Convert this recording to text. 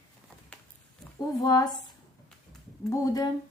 У вас буде.